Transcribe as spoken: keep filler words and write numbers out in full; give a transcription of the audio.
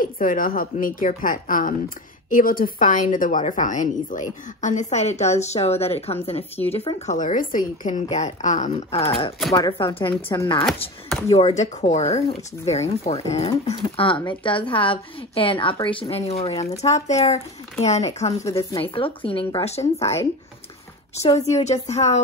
So it'll help make your pet um, able to find the water fountain easily. On this side, it does show that it comes in a few different colors, so you can get um, a water fountain to match your decor, which is very important. Um, it does have an operation manual right on the top there, and it comes with this nice little cleaning brush inside. Shows you just how